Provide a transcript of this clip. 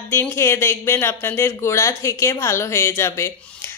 দিন খেয়ে দেখবেন আপনাদের গোড়া থেকে ভালো হয়ে যাবে।